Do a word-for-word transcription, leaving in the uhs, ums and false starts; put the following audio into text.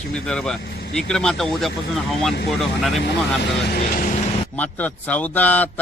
विदर्भ इकडे मात्र उद्यापासून हवामान कोरडं होणार आहे म्हणून हा अंदाज दिलेला आहे. मात्र चौदा.